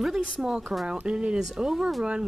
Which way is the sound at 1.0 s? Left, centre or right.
Right.